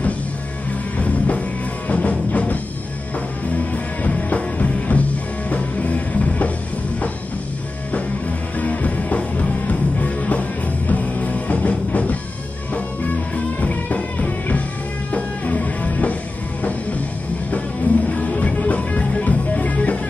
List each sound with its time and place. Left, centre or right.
0.9 s music: left
7.9 s music: left
13.6 s music: left
17.5 s music: left